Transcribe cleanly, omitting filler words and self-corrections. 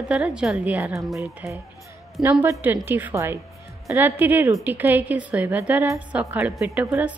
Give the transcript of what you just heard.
ଦ୍ୱାରା ଜଲ୍ଦି ଆରାମ ମିଳିଥାଏ। ନମ୍ବର 25, ରାତିରେ ରୁଟି ଖାଇକି ଶୋଇବା ଦ୍ୱାରା ସକାଳୁ ପେଟ ପୁରା।